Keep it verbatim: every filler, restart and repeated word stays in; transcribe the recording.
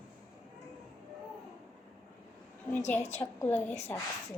আমি যে সবগুলোকে সাকসেস।